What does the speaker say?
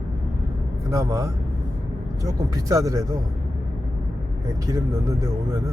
그나마 조금 비싸더라도 기름 넣는 데 오면은.